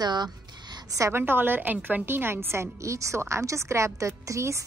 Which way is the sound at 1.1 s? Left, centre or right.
Right.